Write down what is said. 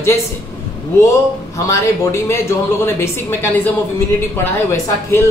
वजह से वो हमारे बॉडी में जो हम लोगों ने basic mechanism of immunity पढ़ा है वैसा खेल।